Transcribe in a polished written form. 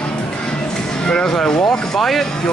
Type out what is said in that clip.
But as I walk by it, you'll